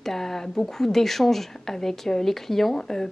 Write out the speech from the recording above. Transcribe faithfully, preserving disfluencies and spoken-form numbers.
Tu as beaucoup d'échanges avec les clients.